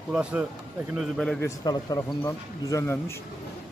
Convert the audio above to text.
Burası Ekinözü Belediyesi tarafından düzenlenmiş.